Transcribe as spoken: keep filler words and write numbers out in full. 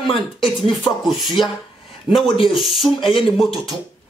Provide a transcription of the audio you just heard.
Man etumi fa kosua na wɔde esum ɛyɛ ne moto to.